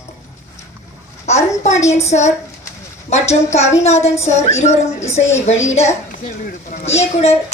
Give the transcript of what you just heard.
Arun Pandian sir மற்றும் Kavinathan sir இருவரும் இசையை வெளியிட இயக்குனர்.